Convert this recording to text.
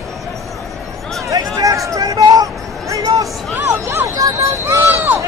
Take back, spread him out. Here he goes. Go, go, go, go, go.